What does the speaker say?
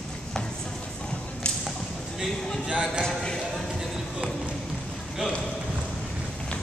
Up to me and jog down to the other end of the court. Go.